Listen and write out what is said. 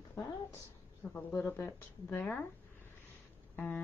That. Have a little bit there.